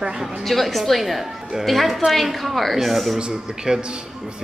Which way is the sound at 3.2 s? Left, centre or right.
Right.